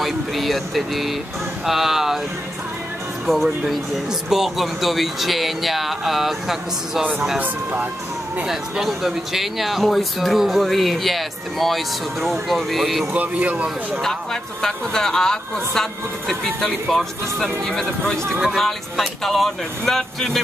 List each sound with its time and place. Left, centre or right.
0.0 s speech: centre
3.3 s speech: centre
7.3 s speech: right
8.5 s speech: centre
13.1 s speech: right
14.0 s speech: centre